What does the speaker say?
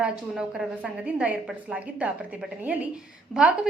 ರಾಜು ನೌಕರರ ಸಂಘದಿಂದ ಏರ್ಪಡಿಸಲಾಗಿದ್ದ ಪ್ರತಿಭಟನೆಯಲ್ಲಿ ಭಾಗವಹಿಸಿ.